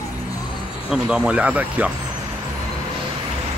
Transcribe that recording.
Vamos dar uma olhada aqui, ó.